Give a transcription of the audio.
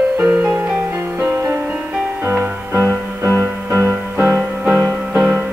(no speech)